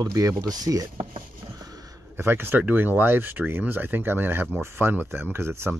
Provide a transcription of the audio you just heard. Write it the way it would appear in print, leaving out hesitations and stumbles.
To be able to see it. If I can start doing live streams, I think I'm going to have more fun with them because it's something.